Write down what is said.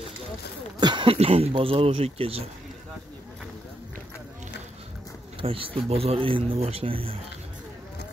Bozor o'sha ikkacha. Takisda bozor endi boshlangan.